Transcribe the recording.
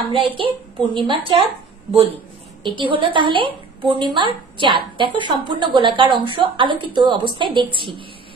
আমরা একে পূর্ণিমার চাঁদ বলি। এটি হলো তাহলে পূর্ণিমার চাঁদ। দেখো, সম্পূর্ণ গোলাকার অংশ আলোকিত অবস্থায় দেখছি।